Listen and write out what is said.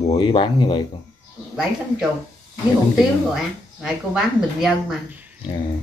Buổi bán như vậy cô? 70-80 với hủ tiếu rồi ăn. Lại cô bán bình dân mà. À.